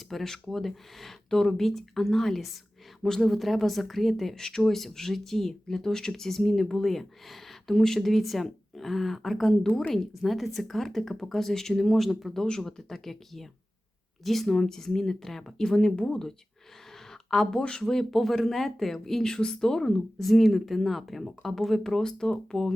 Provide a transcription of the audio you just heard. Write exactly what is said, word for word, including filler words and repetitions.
Перешкоди, то робіть аналіз. Можливо, треба закрити щось в житті для того, щоб ці зміни були. Тому що, дивіться, аркан Дурень, знаєте, це карта, яка показує, що не можна продовжувати так, як є. Дійсно, вам ці зміни треба. І вони будуть. Або ж ви повернете в іншу сторону, зміните напрямок, або ви просто повністю.